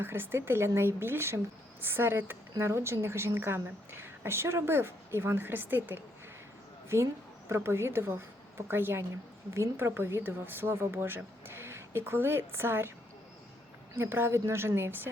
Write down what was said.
Хрестителя найбільшим серед народжених жінками. А що робив Іван Хреститель? Він проповідував покаяння, він проповідував Слово Боже. І коли цар неправедно женився,